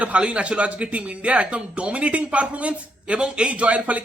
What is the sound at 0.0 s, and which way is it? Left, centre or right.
Speech, right.